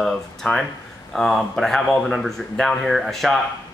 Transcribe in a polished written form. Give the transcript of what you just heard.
Of time, but I have all the numbers written down here. I shot